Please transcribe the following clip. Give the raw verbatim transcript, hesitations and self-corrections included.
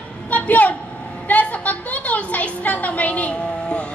Kampiyon dahil sa pagtutol sa Strata Mining.